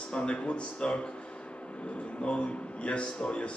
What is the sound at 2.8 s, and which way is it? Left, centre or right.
Speech, left.